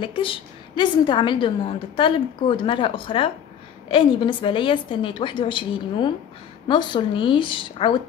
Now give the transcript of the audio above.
لكش لازم تعمل demande، طالب كود مرة أخرى. اني بالنسبة ليا استنيت 21 يوم ما وصلنيش، عاودت.